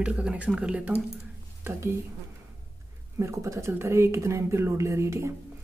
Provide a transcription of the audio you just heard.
Metre का connection कर लेता हूँ ताकि मेरे को पता चलता रहे ये कितना एम्पियर लोड ले रही है, ठीक है।